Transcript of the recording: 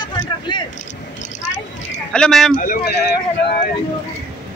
Hello ma'am. Hello ma'am.